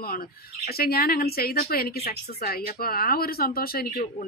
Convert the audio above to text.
പക്ഷേ ഞാൻ അങ്ങനെ ചെയ്തപ്പോൾ എനിക്ക് സക്സസ് ആയി. അപ്പോൾ ആ ഒരു സന്തോഷം എനിക്ക്.